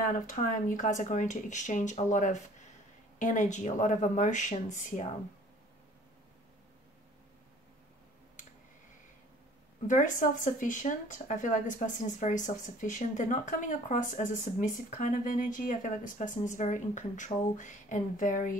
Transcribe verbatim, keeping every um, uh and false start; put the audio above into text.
Amount of time, you guys are going to exchange a lot of energy, a lot of emotions here. Very self-sufficient. I feel like this person is very self-sufficient. They're not coming across as a submissive kind of energy. I feel like this person is very in control and very